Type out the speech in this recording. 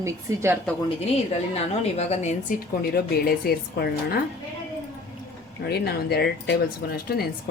Mixie jar ತೊಗೊಂಡಿದ್ದೀನಿ. ಇದರಲ್ಲಿ ನಾನು ಇವಾಗ ನೆನೆಸಿಟ್ಕೊಂಡಿರೋ ಬೇಳೆ ಸೇರಿಸ್ಕೊಳ್ಳೋಣ. ನೋಡಿ, ನಾನು ಒಂದು 2 ಟೇಬಲ್ ಸ್ಪೂನಷ್ಟು.